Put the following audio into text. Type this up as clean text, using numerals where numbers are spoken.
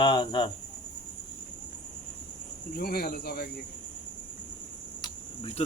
হ্যাঁ, ঝাল। জমে গেল সব এক জায়গায়। ভিতরে।